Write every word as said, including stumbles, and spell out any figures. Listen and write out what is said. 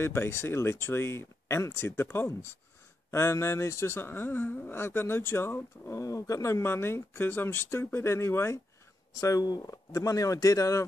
Basically, literally emptied the ponds. And then it's just like, oh, I've got no job, oh, I've got no money, 'cause I'm stupid anyway. So the money I did have